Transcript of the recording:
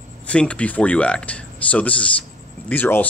Think before you act. So these are all